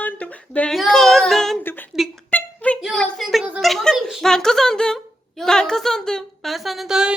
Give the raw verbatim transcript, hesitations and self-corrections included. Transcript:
Ben Ya. kazandım. Dik, dik, dik. Ya sen kazanmadın ki. Ben kazandım. Yo. Ben kazandım. Ben senden daha.